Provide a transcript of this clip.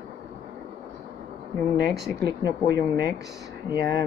Yung next, i-click nyo po yung next. Ayan.